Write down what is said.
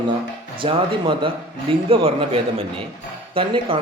ജാതി മത ലിംഗവർണ്ണ ഭേദമന്യേ തന്നെ.